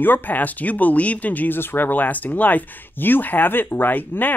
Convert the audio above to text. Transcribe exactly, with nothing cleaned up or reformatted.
Your past, you believed in Jesus for everlasting life. You have it right now.